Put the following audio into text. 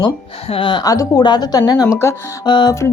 അതുകൂടാതെ തന്നെ നമുക്ക്.